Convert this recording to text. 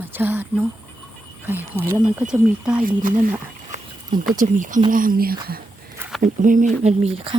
ชาติเนาะ ไข่หอยแล้วมันก็จะมีใต้ดินนั่นน่ะ มันก็จะมีข้างล่างเนี่ยค่ะ มันไม่มันมีข้าง